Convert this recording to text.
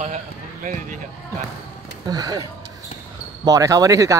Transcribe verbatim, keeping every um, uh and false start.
เล่นดีๆ บอกเลยครับว่านี่คือการ